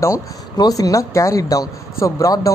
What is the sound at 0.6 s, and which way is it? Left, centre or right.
Speech, left.